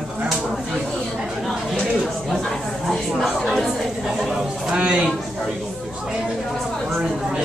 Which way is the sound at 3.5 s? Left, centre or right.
Centre.